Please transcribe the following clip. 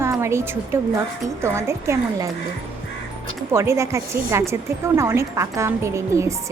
আমার এই ছোট্ট ব্লগটি তোমাদের কেমন লাগলো। পরে দেখাচ্ছি গাছের থেকেও না অনেক পাকা আম পেড়ে নিয়ে এসছে।